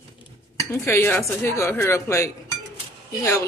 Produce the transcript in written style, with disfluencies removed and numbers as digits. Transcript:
Okay, y'all, so here go her plate. You have a